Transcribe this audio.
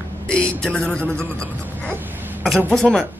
ए चलो चलो चलो चलो चलो चलो। अच्छा ऊपर सोना।